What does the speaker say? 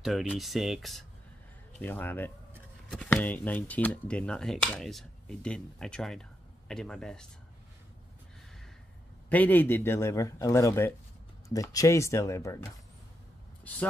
36. We don't have it. 19 did not hit, guys. It didn't. I tried. I did my best. Payday did deliver a little bit. The chase delivered. So.